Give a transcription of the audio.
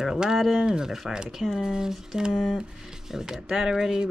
Aladdin, another Fire the Cannons. Duh. We got that already.